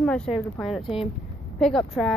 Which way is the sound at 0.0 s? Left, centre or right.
Centre.